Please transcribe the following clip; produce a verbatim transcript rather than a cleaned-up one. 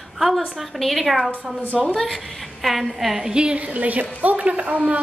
Alles naar beneden gehaald van de zolder. En uh, hier liggen ook nog allemaal